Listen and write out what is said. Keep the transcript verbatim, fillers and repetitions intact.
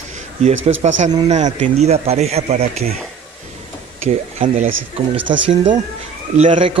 Y después pasan una tendida pareja para que, que ándale, así como lo está haciendo. Le recomiendo.